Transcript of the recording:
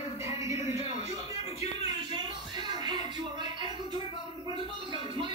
Had to give an adrenaline shot. You've never given an adrenaline? I never had to, all right? I don't go toy popping with a bunch of bubble gummers. My